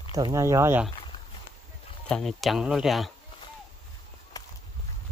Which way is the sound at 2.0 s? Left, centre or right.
Centre.